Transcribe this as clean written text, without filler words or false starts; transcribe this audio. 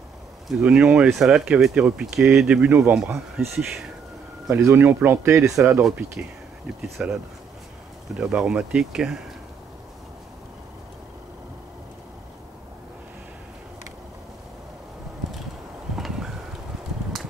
Les oignons et les salades qui avaient été repiqués début novembre, hein, ici. Enfin, les oignons plantés, les salades repiquées. Des petites salades. Un peu d'herbes aromatiques.